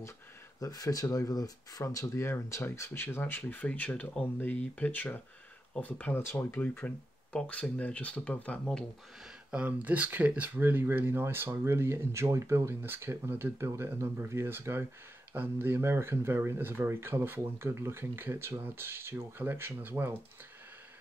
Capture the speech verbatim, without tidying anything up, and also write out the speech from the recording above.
That fitted over the front of the air intakes, which is actually featured on the picture of the Palitoy blueprint boxing there just above that model. Um, this kit is really, really nice. I really enjoyed building this kit when I did build it a number of years ago, and the American variant is a very colourful and good looking kit to add to your collection as well.